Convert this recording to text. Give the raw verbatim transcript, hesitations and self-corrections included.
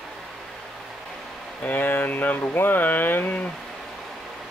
And number one.